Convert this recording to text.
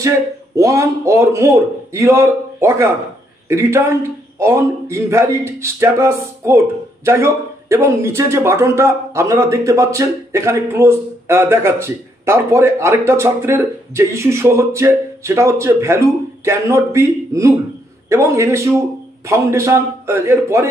One or more error occur, return on invalid status code. যাই হোক, এবং নিচে যে বাটনটা আপনারা দেখতে পাচ্ছেন এখানে ক্লোজ দেখাচ্ছে। তারপরে আরেকটা ছাত্রের যে ইস্যু শো হচ্ছে সেটা হচ্ছে value can not be null এবং এনএসইউ ফাউন্ডেশন। এরপরে।